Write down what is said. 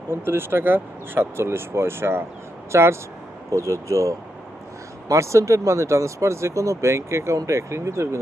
29 টাকা 47 পয়সা, চার্জ প্রযোজ্য। মার্চেন্ট্রেড মানি ট্রান্সফার, যে কোনো ব্যাংক অ্যাকাউন্টে 1 রিঙ্গিতের।